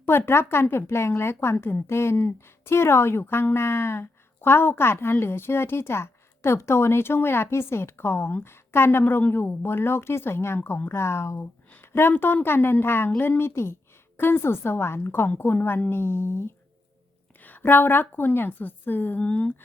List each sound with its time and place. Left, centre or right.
0.0 s a woman's voice: left